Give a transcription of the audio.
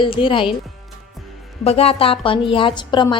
Healthy राहील. बघा, आता आपण ह्याच प्रमाणे.